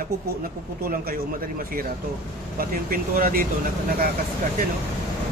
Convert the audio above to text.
Napuputulan kayo, madali masira to. Pati yung pintura dito, nakakaskas yan, no?